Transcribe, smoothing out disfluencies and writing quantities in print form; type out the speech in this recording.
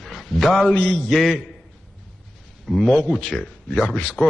Da li je moguće, ja bih skoro